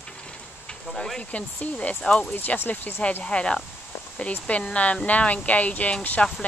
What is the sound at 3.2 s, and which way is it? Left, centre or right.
Speech, centre.